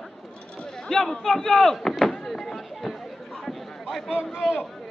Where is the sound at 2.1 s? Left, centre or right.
Centre.